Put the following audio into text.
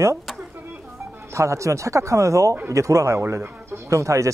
다 닫히면 찰칵하면서 이게 돌아가요, 원래대로. 그럼 다 이제.